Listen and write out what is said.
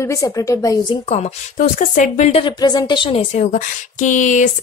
Be separated by using comma. तो उसका set builder representation ऐसे होगा कि।